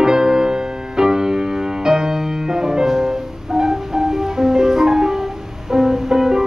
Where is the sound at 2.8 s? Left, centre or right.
Centre.